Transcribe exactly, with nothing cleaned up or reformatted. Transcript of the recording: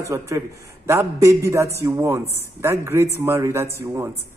You are craving, that baby that you want, that great marriage that you want.